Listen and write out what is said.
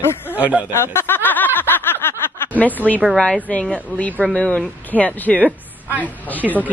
Oh no, there it is. Miss Libra Rising, Libra Moon, can't choose. She's looking.